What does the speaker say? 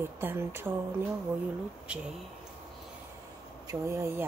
Tag nrho nyob hauv yus lub tsev, tsuas yog yam.